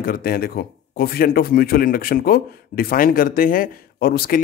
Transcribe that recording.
करते हैं। देखो, coefficient of mutual induction को डिफाइन करते हैं और उसके लिए।